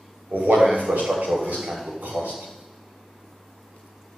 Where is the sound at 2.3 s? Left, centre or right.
Centre.